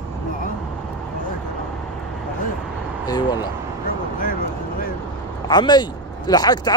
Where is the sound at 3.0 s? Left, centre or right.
Centre.